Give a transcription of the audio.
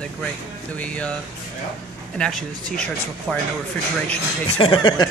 They're great. And actually, these T-shirts require no refrigeration in case you want.